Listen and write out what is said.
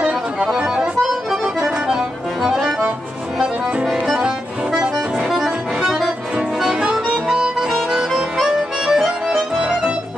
(no speech)